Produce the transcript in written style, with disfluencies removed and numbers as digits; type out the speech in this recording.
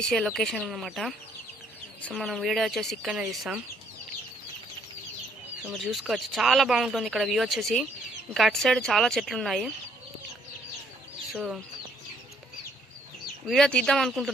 Location అన్నమాట. So మనం video వచ్చేసి ఇక్కడనే తీస్తాం. సో మీరు చూసుకోవచ్చు, చాలా బాగుంటుంది ఇక్కడ వ్యూ వచ్చేసి. ఇంకా అటు సైడ్ చాలా చెట్లు ఉన్నాయి. సో వీడియో తీద్దాం అనుకుంటున్నాం.